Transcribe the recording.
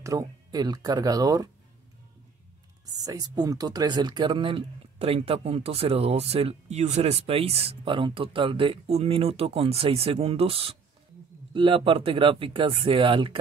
El cargador, 6.3 el kernel, 30.02 el user space, para un total de 1 minuto con 6 segundos. La parte gráfica se ha